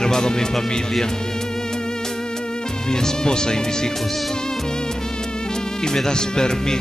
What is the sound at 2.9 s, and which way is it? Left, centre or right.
Speech, left.